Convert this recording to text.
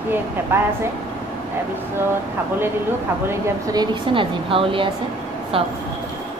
ফেপাই আছে। তাৰপিছত খাবলৈ দিলোঁ। খাবলৈ দিয়াৰ পিছত এই দেখিছে নাই, জিভা উলিয়াই আছে, চাওক।